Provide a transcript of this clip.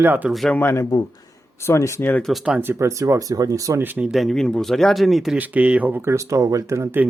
Акумулятор вже в мене був в сонячній електростанції, працював сьогодні сонячний день, він був заряджений, трішки я його використовував в альтернативній.